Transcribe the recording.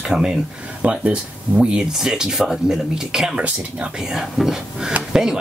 Come in, like this weird 35mm camera sitting up here. Anyway.